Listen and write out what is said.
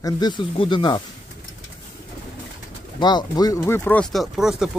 And this is good enough. Вы просто.